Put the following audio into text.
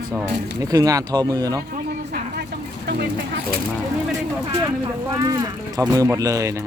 สองนี่คืองานทอมือเนาะ ทอมือสามได้ต้องเว้นไป สวยมาก นี่ไม่ได้ทอเครื่องเลยแต่ทอมือหมดเลย ทอมือหมดเลยนะ